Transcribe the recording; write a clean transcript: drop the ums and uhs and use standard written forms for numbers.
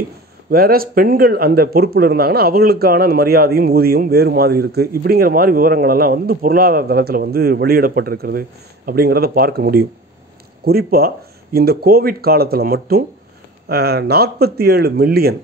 வேற பெண்கள் அந்த பொறுப்பில் இருந்தாங்கன்னா அவர்களுக்கான அந்த மரியாதையும் ஊதியமும் வேறு மாதிரி இருக்குது. இப்படிங்கிற மாதிரி விவரங்களெல்லாம் வந்து பொருளாதார தளத்தில் வந்து வெளியிடப்பட்டிருக்கிறது அப்படிங்கிறத பார்க்க முடியும். குறிப்பாக இந்த கோவிட் காலத்தில் மட்டும் 47 மில்லியன்.